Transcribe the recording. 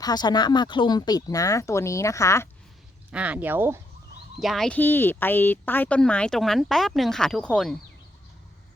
ภาชนะมาคลุมปิดนะตัวนี้นะคะ เดี๋ยว ย้ายที่ไปใต้ต้นไม้ตรงนั้นแป๊บหนึ่งค่ะทุกคน